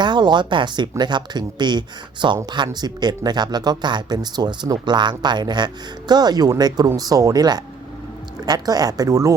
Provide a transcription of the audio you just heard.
1980 นะครับถึงปี 2011 นะครับแล้วก็กลายเป็นสวนสนุกร้างไปนะฮะก็อยู่ในกรุงโซลนี่แหละ แอดก็แอบไปดูรูป